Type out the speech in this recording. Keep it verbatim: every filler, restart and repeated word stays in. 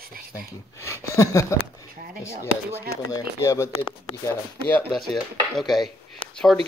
Thank you. Just, Try to help. See what yeah, just keep them there. happens, people? Yeah, but it, you gotta, yep, that's it. Okay. It's hard to